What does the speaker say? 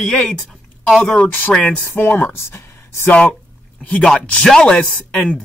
Create other Transformers. So he got jealous, and